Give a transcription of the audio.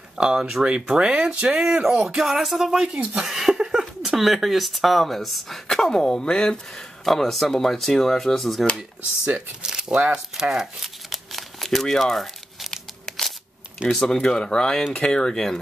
Andre Branch, and oh god, I saw the Vikings player. Demaryius Thomas. Come on, man. I'm going to assemble my team after this. It's going to be sick. Last pack. Here we are. Give me something good. Ryan Kerrigan.